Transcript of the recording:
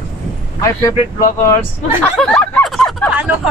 My favorite bloggers.